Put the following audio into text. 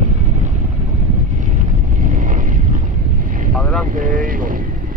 Adelante, Igor.